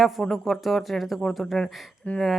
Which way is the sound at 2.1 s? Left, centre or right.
Left.